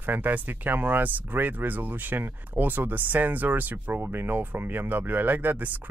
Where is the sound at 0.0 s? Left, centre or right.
Right.